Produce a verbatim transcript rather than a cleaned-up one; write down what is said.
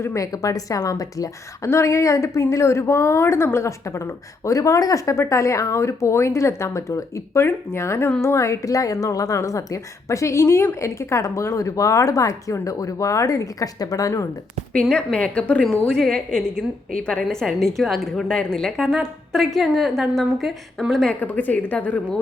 ഒരു makeup artist ആവാൻ പറ്റില്ല എന്ന് പറഞ്ഞു കഴിഞ്ഞാൽ അതിന്റെ പിന്നിൽ ഒരുപാട് നമ്മൾ കഷ്ടപ്പെടണം. ഒരുപാട് കഷ്ടപ്പെട്ടാലേ ആ ഒരു പോയിന്റിലെത്താൻ പറ്റുള്ളൂ. ഇപ്പോഴും ഞാനൊന്നും ആയിട്ടില്ല എന്നുള്ളതാണ് സത്യം. പക്ഷേ ഇനിയും എനിക്ക് കടമ്പകൾ ഒരുപാട് ബാക്കിയുണ്ട്, ഒരുപാട് എനിക്ക് കഷ്ടപ്പെടാനുമുണ്ട്. പിന്നെ മേക്കപ്പ് റിമൂവ് ചെയ്യാൻ എനിക്കും ഈ പറയുന്ന ശരണ്യയ്ക്കും ആഗ്രഹം ഉണ്ടായിരുന്നില്ല. കാരണം അത്രയ്ക്ക് അങ്ങ് എന്താണ്, നമുക്ക് നമ്മൾ മേക്കപ്പൊക്കെ ചെയ്തിട്ട് അത് റിമൂവ്.